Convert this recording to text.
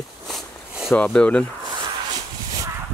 To our building.